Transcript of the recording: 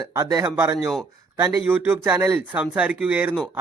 അദ്ദേഹം പറഞ്ഞു. തന്റെ യൂട്യൂബ് ചാനലിൽ സംസാരിക്കുകയായിരുന്നു.